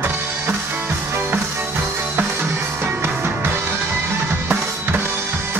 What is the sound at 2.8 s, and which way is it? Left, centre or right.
Music, right.